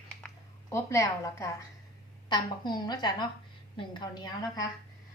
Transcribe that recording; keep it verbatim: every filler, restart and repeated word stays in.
อบแล้วแล้วก็ ตำบักฮุงเนาะจ้ะเนาะหนึ่งข้าวเหนียวนะคะ